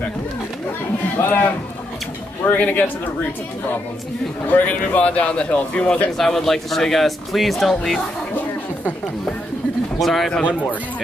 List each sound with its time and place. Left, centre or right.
1.1 s speech: left
2.5 s speech: left
4.6 s speech: left
6.1 s speech: centre
9.9 s speech: centre